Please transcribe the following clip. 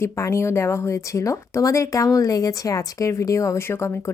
পানীয় দেওয়া হয়েছিল। তোমাদের কেমন লেগেছে আজকের ভিডিও অবশ্যই কমেন্ট করে।